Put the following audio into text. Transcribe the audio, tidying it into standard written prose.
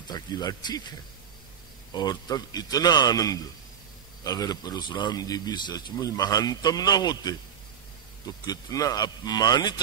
की बात ठीक है। और तब इतना आनंद, अगर परशुराम जी भी सचमुच महानतम न होते तो कितना अपमानित।